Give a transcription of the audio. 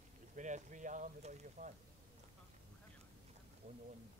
Ich bin ja 2 Jahre mit euch gefahren. Und.